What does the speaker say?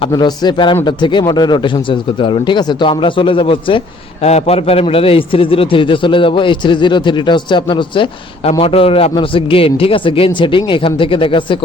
আপনারা হচ্ছে প্যারামিটার থেকে মোটরের রোটেশন চেঞ্জ করতে পারবেন, ঠিক আছে। তো আমরা চলে যাব হচ্ছে পরের প্যারামিটারে H303-তে চলে যাব। H303টা হচ্ছে আপনার হচ্ছে মোটর আপনার হচ্ছে গেইন, ঠিক আছে, গেইন সেটিং। এখান থেকে দেখাচ্ছে।